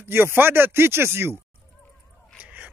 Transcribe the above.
Your father teaches you.